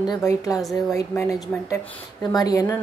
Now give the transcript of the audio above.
Weight loss, wait management, இது மாதிரி என்னென்ன.